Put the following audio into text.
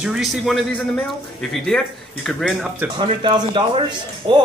Did you receive one of these in the mail? If you did, you could win up to $100,000.